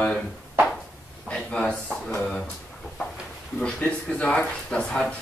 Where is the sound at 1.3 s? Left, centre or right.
Centre.